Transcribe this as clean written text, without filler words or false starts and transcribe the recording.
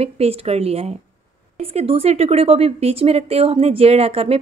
Paste कर लिया है। इसके दूसरे टुकड़े को भी बीच में रखते हुए हमने जेड आकार में।